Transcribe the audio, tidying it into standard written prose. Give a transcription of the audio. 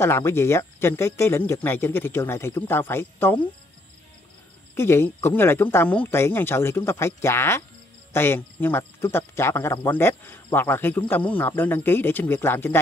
Ta làm cái gì á trên cái lĩnh vực này, trên cái thị trường này thì chúng ta phải tốn cái gì, cũng như là chúng ta muốn tuyển nhân sự thì chúng ta phải trả tiền, nhưng mà chúng ta trả bằng cái đồng Bondex, hoặc là khi chúng ta muốn nộp đơn đăng ký để xin việc làm trên đây.